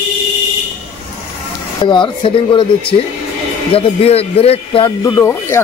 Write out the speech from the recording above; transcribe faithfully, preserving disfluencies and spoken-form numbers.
এবার সেটিং করে দিচ্ছি যাতে ব্রেক প্যাড দুটো এক।